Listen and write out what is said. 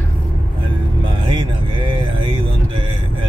Al Magina, que es ahí donde el